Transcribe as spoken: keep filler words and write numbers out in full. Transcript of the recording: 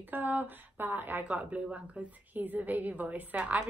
Girl, but I got a blue one because he's a baby boy. So I